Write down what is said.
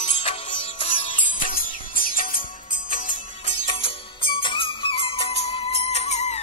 (no speech)